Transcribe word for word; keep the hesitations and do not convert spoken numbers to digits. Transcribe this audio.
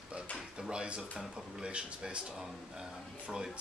About the, the rise of kind of public relations based on um, Freud's.